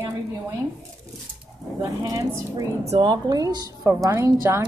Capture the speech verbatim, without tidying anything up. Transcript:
I'm reviewing the hands-free dog leash for running, jogging.